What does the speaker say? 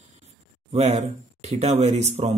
where theta varies from